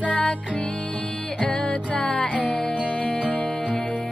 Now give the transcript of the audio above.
စၢ်ခရံာ်အတၢ်အဲၣ်.